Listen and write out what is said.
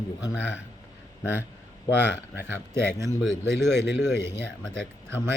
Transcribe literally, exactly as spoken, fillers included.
อยู่ข้างหน้า นะว่านะครับแจกเงินหมื่นเรื่อยๆเรื่อยๆอย่างเงี้ยมันจะทำให้